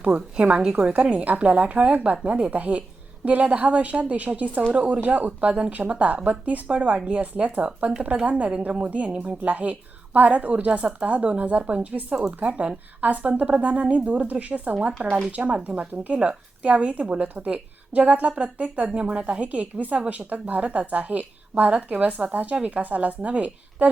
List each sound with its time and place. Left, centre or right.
0.1 s speech: right
4.7 s speech: right